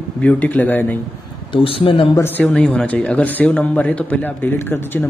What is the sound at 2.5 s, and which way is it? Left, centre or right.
Speech, left.